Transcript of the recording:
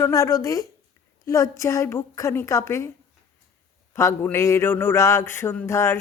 না রোদে, লজ্জায় বুকখানি কাঁপে। ফাগুনের অনুরাগ সন্ধ্যার।